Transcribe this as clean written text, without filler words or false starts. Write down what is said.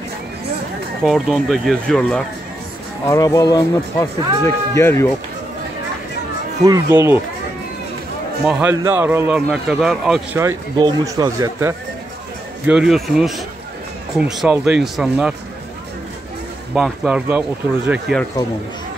Kordonda geziyorlar. Arabalarını park edecek yer yok. Full dolu. Mahalle aralarına kadar Akçay dolmuş vaziyette. Görüyorsunuz kumsalda insanlar, banklarda oturacak yer kalmamış.